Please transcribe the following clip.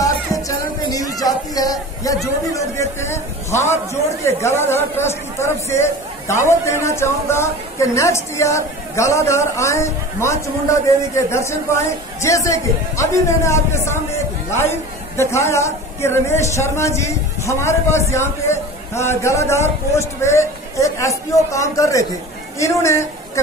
आपके चैनल पे न्यूज जाती है या जो भी लोग देखते हैं, हाथ जोड़ के गलाधार ट्रस्ट की तरफ से दावत देना चाहूंगा कि नेक्स्ट ईयर गलाधार आए, मां चामुंडा देवी के दर्शन पाएं। जैसे कि अभी मैंने आपके सामने एक लाइव दिखाया कि रमेश शर्मा जी हमारे पास यहाँ पे गलाधार पोस्ट पे एक एसपीओ काम कर रहे थे। इन्होंने।